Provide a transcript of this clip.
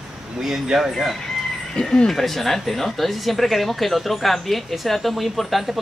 Muy en llave ya. Impresionante, ¿no? Entonces, si siempre queremos que el otro cambie, ese dato es muy importante.